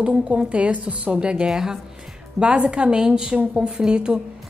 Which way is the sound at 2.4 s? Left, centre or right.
Right.